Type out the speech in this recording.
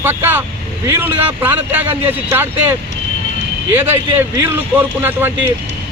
పక్క వీరులుగా ప్రాణత్యాగం చేసి చాటితే ఏదైతే వీరులు కోరుకున్నటువంటి